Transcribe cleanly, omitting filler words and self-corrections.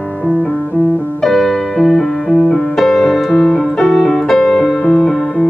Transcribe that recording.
(no speech)